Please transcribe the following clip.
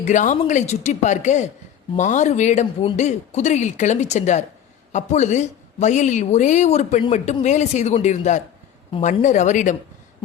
கிராமங்களை சுற்றி பார்க்க மாறு வேடம் பூண்டு குதிரையில் கிளம்பிச் சென்றார். அப்பொழுது வயலில் ஒரே ஒரு பெண் மட்டும் வேலை செய்து கொண்டிருந்தார். மன்னர் அவரிடம்,